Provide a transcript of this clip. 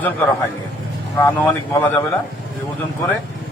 ওজন করা হয়নি, আমরা আনুমানিক বলা যাবে না, যে ওজন করে।